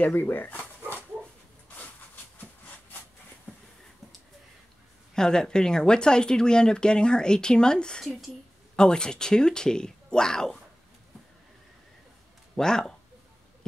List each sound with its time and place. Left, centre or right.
0.0 s a sound: left
5.1 s speech: centre
12.5 s speech: centre